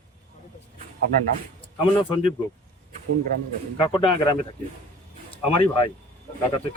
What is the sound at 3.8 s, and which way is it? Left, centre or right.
Speech, centre.